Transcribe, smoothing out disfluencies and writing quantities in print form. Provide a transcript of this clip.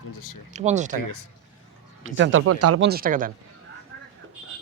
50 টাকা। 50 টাকা দেন, তারপর তাহলে 50 টাকা দেন।